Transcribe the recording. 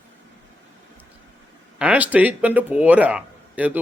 ആ സ്റ്റേറ്റ്മെൻറ്റ് പോരാ.